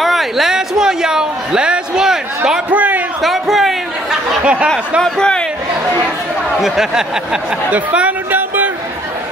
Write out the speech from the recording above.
All right, last one, y'all. Last one. Start praying. Start praying. Start praying. The final number.